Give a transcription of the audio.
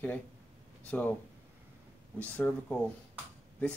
Okay, so we cervical. This